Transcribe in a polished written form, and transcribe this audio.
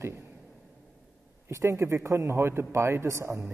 Ich denke, wir können heute beides annehmen.